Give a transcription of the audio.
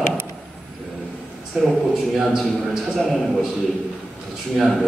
새롭고 중요한 질문을 찾아내는 것이 더 중요한데요.